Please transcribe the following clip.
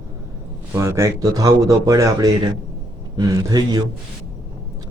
પણ કંઈક તો થવું તો પડે આપણે. થઈ ગયું.